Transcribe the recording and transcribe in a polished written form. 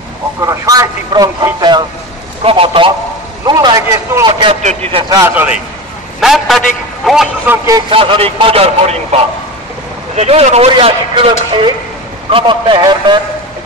Akkor a svájci frank hitel kamata 0,02%, nem pedig 20-22% magyar forintban. Ez egy olyan óriási különbség kamatteherben.